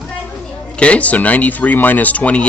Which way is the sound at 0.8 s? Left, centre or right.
Centre.